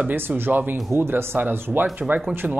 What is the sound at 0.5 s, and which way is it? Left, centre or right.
Speech, right.